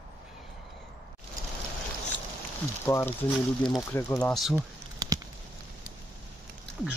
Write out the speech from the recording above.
Bardzo nie lubię mokrego lasu.